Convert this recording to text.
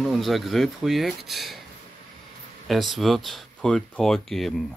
Unser Grillprojekt. Es wird Pulled Pork geben.